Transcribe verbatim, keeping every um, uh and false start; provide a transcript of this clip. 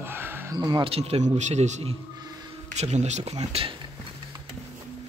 No Marcin tutaj mógłby siedzieć i przeglądać dokumenty.